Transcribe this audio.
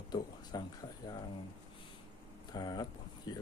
Hotu saṅkhayaṃ. Ṭhātu.